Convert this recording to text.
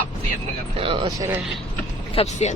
เสียนเหมือนกัน อ๋อใช่ไหม สับเสียน